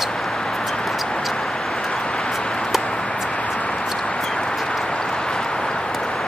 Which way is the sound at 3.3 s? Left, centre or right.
Left.